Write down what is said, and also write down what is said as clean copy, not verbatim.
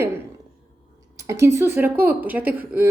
Кінцю 40-х, початок.